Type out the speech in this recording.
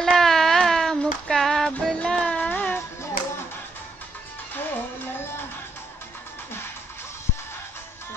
मुकाबला।